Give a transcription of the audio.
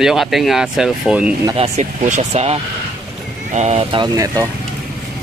Yung ating cellphone, nakasit po siya sa tawag nito.